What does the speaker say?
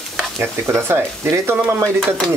やってください。で、冷凍のまま入れちゃってね。